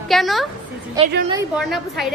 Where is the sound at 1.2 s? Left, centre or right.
Centre.